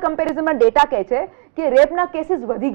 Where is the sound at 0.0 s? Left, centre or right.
Centre.